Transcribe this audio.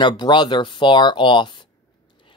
A brother far off.